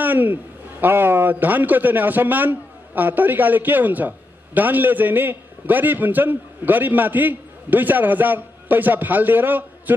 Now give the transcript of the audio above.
धनको चाहिँ असम्मान तरिकाले के हुन्छ? धनले चाहिँ नि गरिब हुन्छन्, गरिबमाथि 2-4 हजार पैसा फालिदिएर।